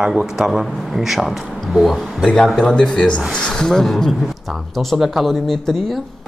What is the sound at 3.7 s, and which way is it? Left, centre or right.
Speech, centre.